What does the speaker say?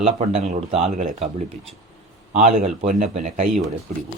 കള്ളപ്പണ്ടങ്ങൾ കൊടുത്ത് ആളുകളെ കബളിപ്പിച്ചു. ആളുകൾ പൊന്നപ്പനെ കൈയോടെ പിടികൂടി.